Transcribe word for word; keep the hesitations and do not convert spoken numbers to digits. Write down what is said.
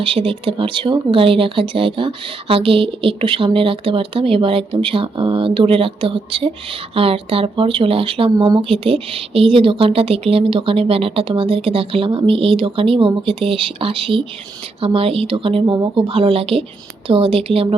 পাশে দেখতে পারছো গাড়ি রাখার জায়গা। আগে একটু সামনে রাখতে পারতাম, এবার একদম দূরে রাখতে হচ্ছে। আর তারপর চলে আসলাম মোমো খেতে। এই যে দোকানটা দেখলে, আমি দোকানের ব্যানারটা তোমাদেরকে দেখালাম। আমি এই দোকানেই মোমো খেতে এসে আসি। আমার এই দোকানের মোমো খুব ভালো লাগে। তো দেখলে আমরা।